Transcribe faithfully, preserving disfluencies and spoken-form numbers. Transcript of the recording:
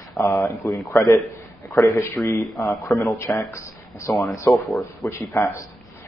uh, including credit, credit history, uh, criminal checks, and so on and so forth, which he passed.